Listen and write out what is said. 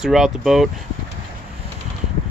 Throughout the boat.